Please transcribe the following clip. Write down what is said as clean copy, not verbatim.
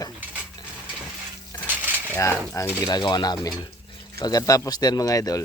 Yan ang ginagawa namin. Pagkatapos din, mga idol,